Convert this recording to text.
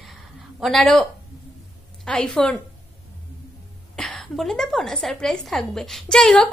ওনারও আইফোন বলে দেবো না, সারপ্রাইজ থাকবে। যাই হোক।